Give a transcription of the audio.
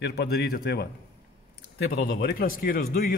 Ir padaryti tai va. Taip atrodo variklio skyrius, du.